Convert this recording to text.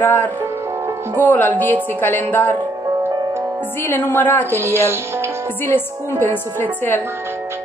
Rar, gol al vieții calendar, zile numărate în el, zile scumpe în sufletel.